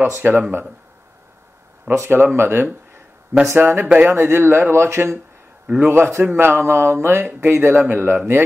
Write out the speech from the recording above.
Rast gələnmədim. Rast gələnmədim. Məsələni bəyan edirlər, lakin lüğəti mənanı qeyd eləmirlər. Niyə?